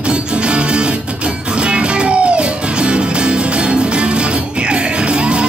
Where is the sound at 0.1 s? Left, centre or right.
Right.